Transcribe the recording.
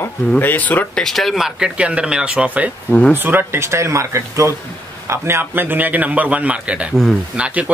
ये सूरत textile market के अंदर मेरा शॉप है। सूरत टेक्सटाइल मार्केट जो अपने आप में दुनिया की नंबर 1 मार्केट है, ना कि।